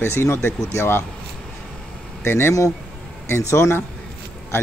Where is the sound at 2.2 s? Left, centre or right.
Left.